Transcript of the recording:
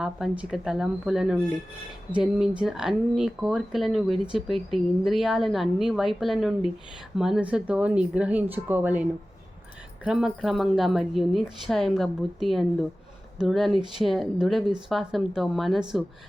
ప్రాపంచిక తలంపుల నుండి జన్మించిన అన్ని కోరికలను విడిచిపెట్టి ఇంద్రియాలను అన్ని వైపుల నుండి మనసుతో నిగ్రహించుకోవలెను. క్రమక్రమంగా మరియు నిశ్చయంగా బుద్ధియందు దృఢ విశ్వాసంతో మనసు.